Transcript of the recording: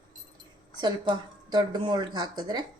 ಸ್ವಲ್ಪ ದೊಡ್ಡ ಮೋಲ್ಡ್ಗೆ ಹಾಕಿದ್ರೆ.